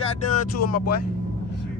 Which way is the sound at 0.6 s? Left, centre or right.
Left.